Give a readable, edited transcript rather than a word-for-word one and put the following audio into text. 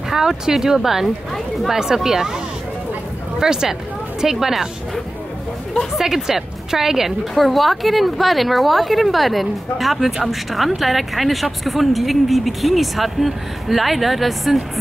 How to do a bun by Sophia. First step, take bun out. Second step, try again. We're walking and bunning, we're walking and bunning. Wir haben jetzt am Strand leider keine Shops gefunden, die irgendwie Bikinis hatten. Leider, das sind